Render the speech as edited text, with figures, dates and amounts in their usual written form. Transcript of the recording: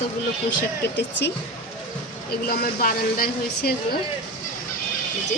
এগুলো পুঁইশাক কেটেছি, এগুলো আমার বারান্দায় হয়েছে। এগুলো। এই যে।